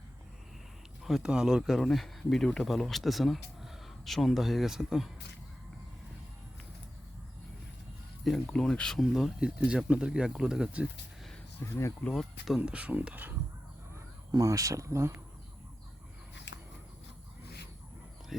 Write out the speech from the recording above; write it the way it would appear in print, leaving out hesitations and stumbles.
হয়তো আলোর কারণে ভিডিওটা ভালো আসতেছে না, সন্ধ্যা হয়ে গেছে তো। ইয়াকগুলো অনেক সুন্দর। এই যে আপনাদেরকে ইয়াকগুলো দেখাচ্ছি, এখানে ইয়াকগুলো অত্যন্ত সুন্দর, মাশাআল্লাহ।